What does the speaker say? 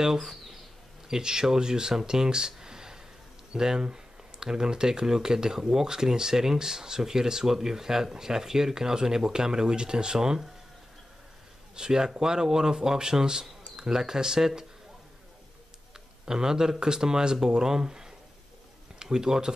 It shows you some things. Then we're gonna take a look at the lock screen settings. So here is what you have here. You can also enable camera widget and so on. So yeah, quite a lot of options. Like I said, another customizable ROM with lots of